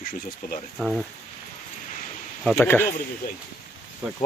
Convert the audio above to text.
Щось господарить. Ага. А така. Добре, мішеньки.